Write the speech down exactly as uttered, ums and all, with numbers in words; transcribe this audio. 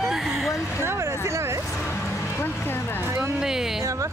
No, pero ¿sí la ves? ¿Cuál cara? ¿Dónde? Abajo.